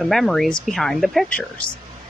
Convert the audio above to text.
The memories behind the pictures.